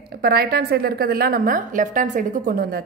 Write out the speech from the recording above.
இப்போ right hand சைடில் இருக்கிறதெல்லாம் நம்ம லெஃப்ட் ஹேண்ட் சைடுக்கு கொண்டு வந்தாச்சு.